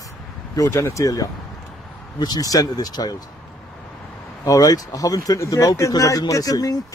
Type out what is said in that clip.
your genitalia, which you sent to this child. All right, I haven't printed them out because I didn't want to see.